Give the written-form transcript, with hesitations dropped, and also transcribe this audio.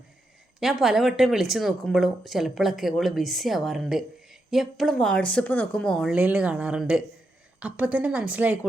ഞാൻ പലവട്ടം വിളിച്ചു നോക്കുമ്പോഴും ചിലപ്പോഴൊക്കെ ഓള് ബിസി ആവാറുണ്ട്. എപ്പോഴും വാട്സപ്പ് നോക്കുമ്പോൾ ഓൺലൈനിൽ കാണാറുണ്ട്. അപ്പം തന്നെ മനസ്സിലായിക്കൂടെ.